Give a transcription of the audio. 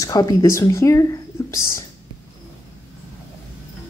Copy this one here. Oops.